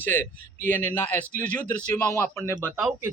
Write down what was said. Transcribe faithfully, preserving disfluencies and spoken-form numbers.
છે. ટીએનએના એક્સક્લુઝિવ દ્રશ્યમાં હું આપણને બતાવું કે.